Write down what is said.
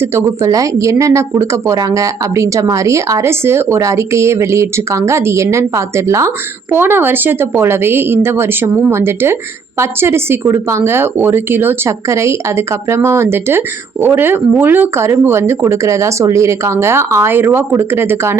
தொகுப்பில் என்னென்ன கொடுக்க போகிறாங்க அப்படின்ற மாதிரி அரசு ஒரு அறிக்கையை வெளியிட்டிருக்காங்க. அது என்னன்னு பார்த்துடலாம். போன வருஷத்தை போலவே இந்த வருஷமும் வந்துட்டு பச்சரிசி கொடுப்பாங்க, 1 கிலோ சர்க்கரை, அதுக்கப்புறமா வந்துட்டு ஒரு முழு கரும்பு வந்து கொடுக்குறதா சொல்லியிருக்காங்க. 1000 ரூபா கொடுக்கறதுக்கான.